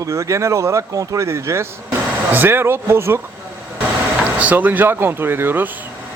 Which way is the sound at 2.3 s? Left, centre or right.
Right.